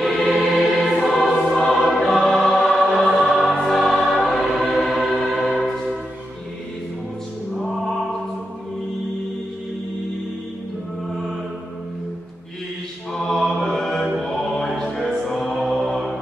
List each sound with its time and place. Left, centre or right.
0.0 s choir: centre
1.7 s music: centre
3.6 s choir: centre
7.6 s music: centre
13.1 s mantra: centre
14.2 s music: centre